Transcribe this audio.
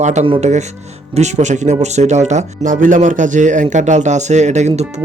58 টাকা 20 পয়সা কিনা পড়ছে এই ডালটা। নাবিলা মার্কা যে অ্যাঙ্কার ডালটা আছে এটা কিন্তু